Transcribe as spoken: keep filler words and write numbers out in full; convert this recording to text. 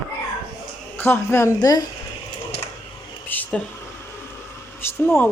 Kahvem de pişti. Pişti mi?